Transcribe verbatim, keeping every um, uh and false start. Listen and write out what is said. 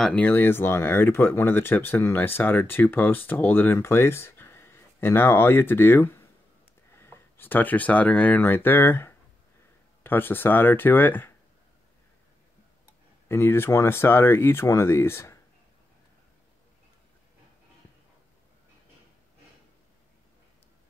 Not nearly as long. I already put one of the chips in and I soldered two posts to hold it in place. And now all you have to do is touch your soldering iron right there, touch the solder to it, and you just want to solder each one of these.